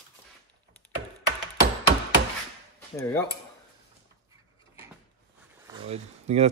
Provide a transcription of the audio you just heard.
There we go. You're gonna